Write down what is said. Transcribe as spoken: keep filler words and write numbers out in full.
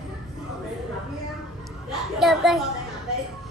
Được rồi.